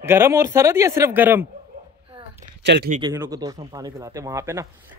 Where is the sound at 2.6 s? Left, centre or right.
Right.